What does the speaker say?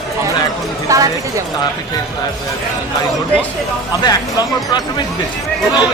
আমরা এখন তারাপীঠে যাবো। তারাপীঠে গাড়ি ধরবো। আমরা 1 নম্বর প্ল্যাটফর্মে ঢুকেছি, কোনো।